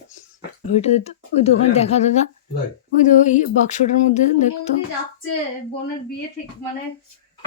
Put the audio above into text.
ওইটা ওই দোকান দেখা দাদা, ওই তো ওই বাক্সটার মধ্যে দেখতো। যাচ্ছে বোনের বিয়ে ঠিক মানে।